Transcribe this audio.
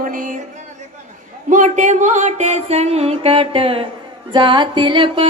मोठे मोठे संकट जातील.